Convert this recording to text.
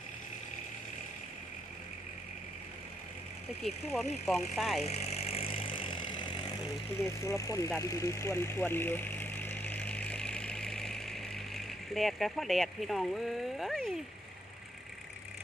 ตะกี้คือว่ามีกองทราย พี่เนสุรพลดันดินทวนทวนอยู่ แดดก็พอแดดพี่น้องเอ้ย